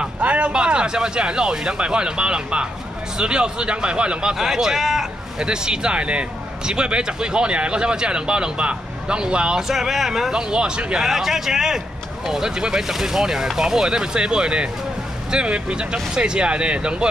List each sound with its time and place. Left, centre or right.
0.2 s speech: right; by 5.0 s centre
5.4 s speech: centre
9.6 s speech: centre
10.5 s speech: centre
11.0 s speech: centre